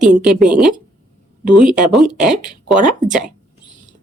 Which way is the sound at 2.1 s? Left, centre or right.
Right.